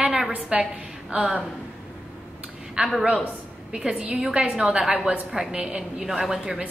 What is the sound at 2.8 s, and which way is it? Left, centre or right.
A woman's voice, centre.